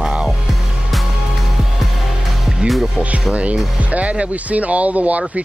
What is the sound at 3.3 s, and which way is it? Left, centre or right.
Speech, right.